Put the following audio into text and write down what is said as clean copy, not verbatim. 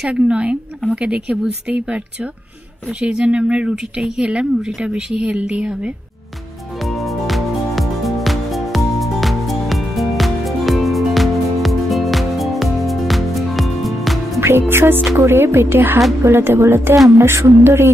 ঠাক নয়, আমাকে দেখে বুঝতেই পারছো। তো সেই জন্য আমরা রুটিটাই খেলাম, রুটিটা বেশি হেলদি হবে। ব্রেকফাস্ট করে পেটে হাত বোলাতে বোলাতে আমরা সুন্দর এই